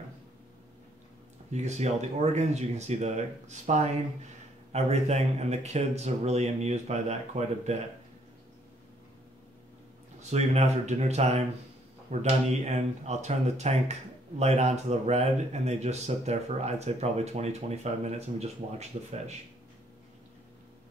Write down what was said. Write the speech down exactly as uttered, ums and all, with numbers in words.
You can see all the organs, you can see the spine, everything, and the kids are really amused by that quite a bit. So even after dinner time, we're done eating, I'll turn the tank light on to the red, and they just sit there for, I'd say, probably twenty, twenty-five minutes, and we just watch the fish.